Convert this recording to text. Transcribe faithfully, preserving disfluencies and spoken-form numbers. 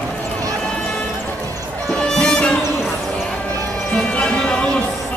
Rio da Luz, Sociedade Rio da Luz.